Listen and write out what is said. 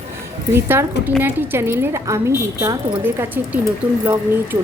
রীতার খুঁটিনাটি চ্যানেলের আমি রীতা তোমাদের কাছে একটি নতুন ব্লগ নিয়ে চলে।